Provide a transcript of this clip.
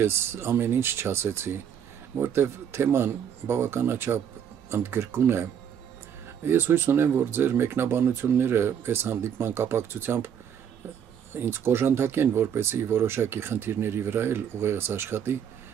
Ես ամեն ինչ չասեցի, որտեւ թեման բավականաչափ ընդգրկուն է։ Ես հույս ունեմ, որ ձեր մեկնաբանությունները այս հանդիպման կապակցությամբ ինձ կօժանդակեն, որպեսզի որոշակի խնդիրների վրա էլ ուղեղս աշխատի։